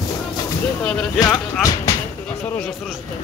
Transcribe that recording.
Осторожно, осторожно.